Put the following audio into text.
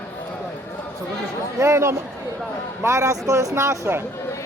Nie no, Maras to jest nasze.